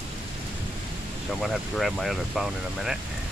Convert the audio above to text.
So I'm going to have to grab my other phone in a minute.